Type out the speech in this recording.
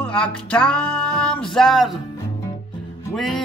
აქ თამზარ.